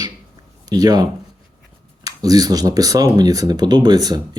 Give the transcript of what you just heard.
Я, звісно ж, написав, мені це не подобається.